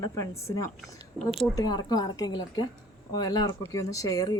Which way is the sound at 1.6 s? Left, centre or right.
Centre.